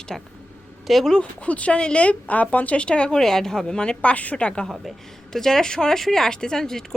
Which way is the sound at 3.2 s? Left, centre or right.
Centre.